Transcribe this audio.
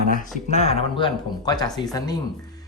นะคลิปหน้านะเพื่อนๆผมก็จะ seasoning